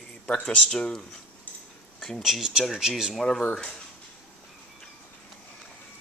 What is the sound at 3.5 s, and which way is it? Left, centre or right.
Speech, centre.